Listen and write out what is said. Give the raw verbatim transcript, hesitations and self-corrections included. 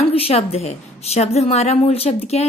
शब्द है। शब्द हमारा मूल शब्द क्या है?